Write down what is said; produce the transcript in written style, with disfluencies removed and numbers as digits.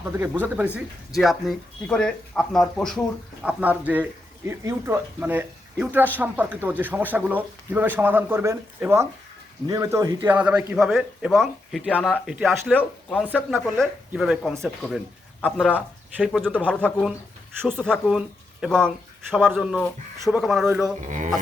আপনাদেরকে বোঝাতে পেরেছি যে আপনি কি করে আপনার পশুর আপনার যে ইউট্রাস সম্পর্কিত যে সমস্যাগুলো কীভাবে সমাধান করবেন এবং নিয়মিত হিটে আনা যাবে কীভাবে এবং হিটে আসলেও কনসেপ্ট না করলে কীভাবে কনসেপ্ট করবেন। আপনারা সেই পর্যন্ত ভালো থাকুন, সুস্থ থাকুন এবং সবার জন্য শুভকামনা রইল।